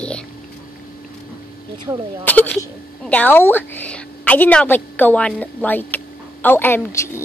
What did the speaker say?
You totally are, aren't you? No, I did not like go on like OMG.